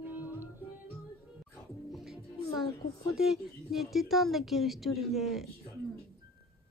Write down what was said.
今ここで寝てたんだけど、一人で。